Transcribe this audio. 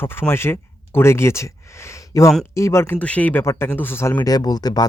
সবসময় সে করে গিয়েছে। এবং এইবার কিন্তু সেই ব্যাপারটা কিন্তু সোশ্যাল মিডিয়ায় বলতে বাধ্য।